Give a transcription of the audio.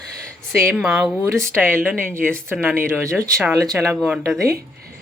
Same మా ఊరి స్టైల్లో నేను చేస్తున్నాను ఈరోజు. చాలా చాలా బాగుంటుంది.